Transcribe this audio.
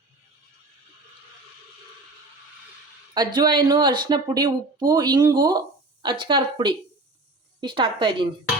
ಅಜ್ವಾಯಿನು, ಅರಿಶಿನ ಪುಡಿ, ಉಪ್ಪು, ಇಂಗು, ಅಚ್ಕಾರದ ಪುಡಿ ಇಷ್ಟು ಹಾಕ್ತಾಯಿದ್ದೀನಿ.